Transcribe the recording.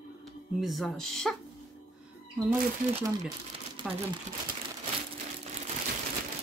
Mes achats. Moi, le plus, j'aime bien. Enfin, j'aime tout.